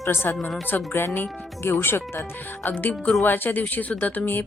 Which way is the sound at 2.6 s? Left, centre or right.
Left.